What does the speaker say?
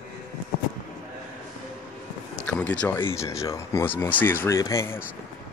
Come and get y'all agents, yo. You want to see his red pants?